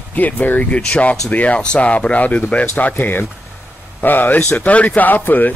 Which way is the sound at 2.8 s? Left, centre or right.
Left.